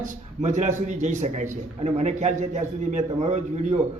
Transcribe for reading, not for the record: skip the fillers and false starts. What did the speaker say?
મજરા સુધી જઈ શકાય છે. અને મને ખ્યાલ છે ત્યાં સુધી મેં તમારો જ વિડીયો.